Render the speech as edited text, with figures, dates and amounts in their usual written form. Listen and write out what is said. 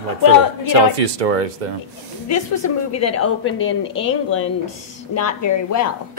Like tell a few stories there. This was a movie that opened in England not very well.